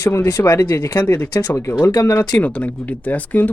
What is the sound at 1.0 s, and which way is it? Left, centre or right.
Speech, left.